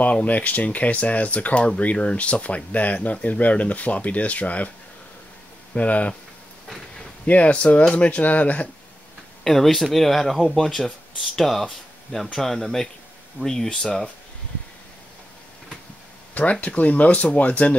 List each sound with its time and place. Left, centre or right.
0.0 s speech: left
5.8 s speech: left
7.2 s speech: left
9.4 s speech: centre
16.6 s speech: left